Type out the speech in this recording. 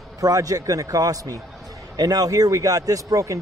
project going to cost me? And now here we got this broken